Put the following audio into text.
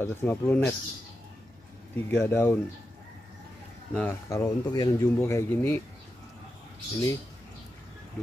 150 net, 3 daun. Nah, kalau untuk yang jumbo kayak gini, ini.